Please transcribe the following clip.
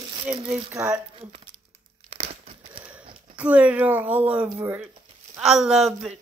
And they've got glitter all over it. I love it.